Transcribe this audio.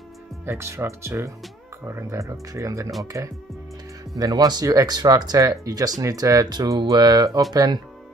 Extract to current directory and then OK. And then once you extract it, you just need to open.